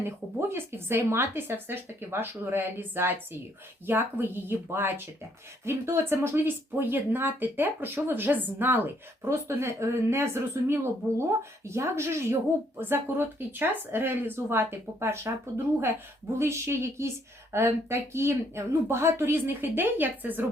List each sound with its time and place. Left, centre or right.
0.0 s speech: right
9.3 s speech: right